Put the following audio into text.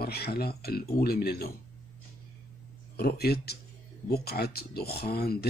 المرحلة الأولى من النوم. رؤية بقعة دخان.